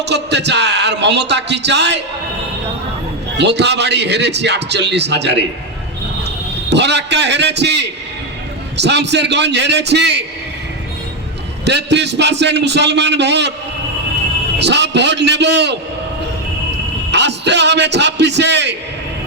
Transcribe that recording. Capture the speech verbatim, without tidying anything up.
করতে চায়। আর মমতা কি চায়? মোথাবাড়ি হেরেছি আটচল্লিশ হাজারে, ফরাক্কা হেরেছি, সামশেরগঞ্জ হেরেছি, তেত্রিশ পার্সেন্ট মুসলমান ভোট, সব ভোট নেব, আসতে হবে ছাব্বিশে।